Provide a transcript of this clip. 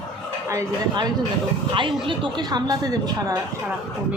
আর এই যে দেখো আরেকজন, দেখো ভাই উঠলে তোকে সামলাতে দেবো সারাক্ষণ।